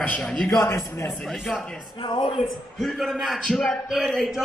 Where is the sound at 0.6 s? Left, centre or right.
Left.